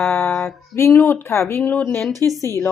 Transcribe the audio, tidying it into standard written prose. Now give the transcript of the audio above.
วิ่งรูดค่ะ วิ่งรูดเน้นที่